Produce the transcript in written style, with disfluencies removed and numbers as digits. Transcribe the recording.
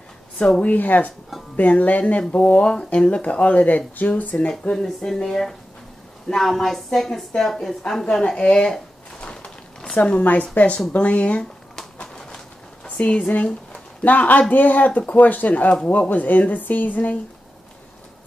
So we have been letting it boil, and look at all of that juice and that goodness in there. Now my second step is I'm going to add some of my special blend seasoning. Now I did have the question of what was in the seasoning.